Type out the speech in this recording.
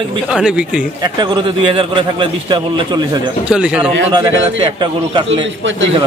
অনেক বিক্রি। একটা গরুতে 2000 করে থাকলে 20টা বললে 40,000। 40,000। অন্যরা দেখা যাচ্ছে একটা গরু কাটলে 20,000।